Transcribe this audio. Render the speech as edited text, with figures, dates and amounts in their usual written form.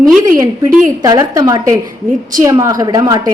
மீது என் பிடியை தளர்த்த மாட்டேன், நிச்சயமாக விடமாட்டேன்.